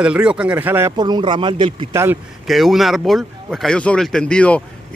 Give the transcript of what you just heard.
Del río Cangrejal, allá por un ramal del Pital, que un árbol pues cayó sobre el tendido.